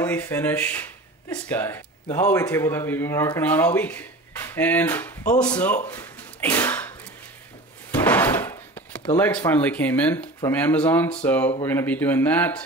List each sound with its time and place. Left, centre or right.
0.0 s speech: centre
5.9 s a sound: centre
7.9 s speech: centre